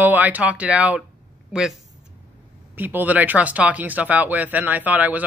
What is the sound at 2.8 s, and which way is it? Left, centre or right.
A man's voice, right.